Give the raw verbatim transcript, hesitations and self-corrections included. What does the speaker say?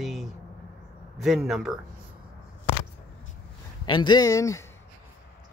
The V I N number. And then